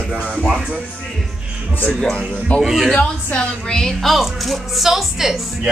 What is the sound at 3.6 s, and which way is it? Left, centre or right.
A man's voice, centre.